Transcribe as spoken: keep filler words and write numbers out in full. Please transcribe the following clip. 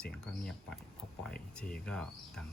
สียงก็เงียบไป พอปล่อยทีก็ดัง